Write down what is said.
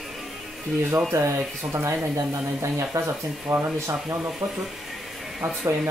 Puis les autres qui sont en arrière dans la dernière place obtiennent probablement des champignons. Non, pas toutes. En tout cas, il y en a.